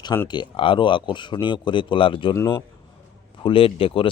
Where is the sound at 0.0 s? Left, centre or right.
Centre.